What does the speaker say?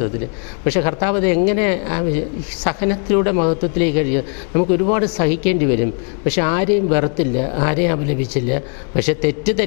പക്ഷേ കർത്താവ് അത് എങ്ങനെ ആ സഹനത്തിലൂടെ മഹത്വത്തിലേക്ക് കഴിയുക? നമുക്ക് ഒരുപാട് സഹിക്കേണ്ടി വരും. പക്ഷെ ആരെയും വെറുത്തില്ല, ആരെയും അപലപിച്ചില്ല. പക്ഷെ തെറ്റ്.